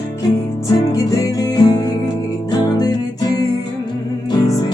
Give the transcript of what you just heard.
Gittim gideli inan denedim.